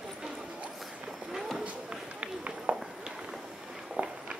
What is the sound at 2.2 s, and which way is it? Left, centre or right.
Run, right.